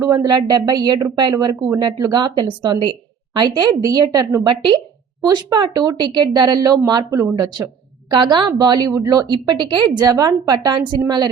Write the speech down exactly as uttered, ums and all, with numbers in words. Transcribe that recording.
వందల డెబ్బై ఏడు రూపాయల వరకు ఉన్నట్లుగా తెలుస్తోంది. అయితే థియేటర్ను బట్టి పుష్ప టూ టికెట్ ధరల్లో మార్పులు ఉండొచ్చు. కాగా బాలీవుడ్లో ఇప్పటికే జవాన్, పఠాన్ సినిమాల.